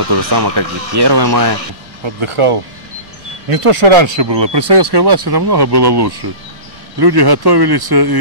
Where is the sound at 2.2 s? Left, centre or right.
Right.